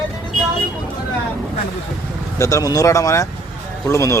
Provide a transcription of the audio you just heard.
ഇതെത്ര? 300 മോനെ? ഫുള്ള് 300.